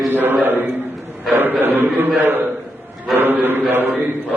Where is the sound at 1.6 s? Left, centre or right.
Right.